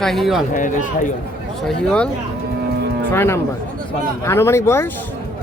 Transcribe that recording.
শাহিওয়াল। হ্যাঁ, এটা Sahiwal. Sahiwal 6 number. 6 number. আনুমানিক বয়স?